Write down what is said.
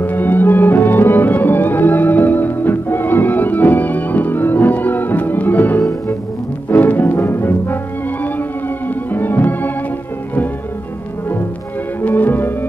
(no speech)